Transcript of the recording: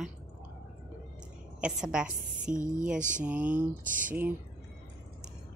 Essa bacia, gente.